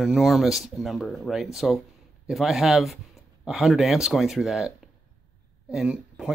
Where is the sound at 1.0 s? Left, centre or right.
Centre.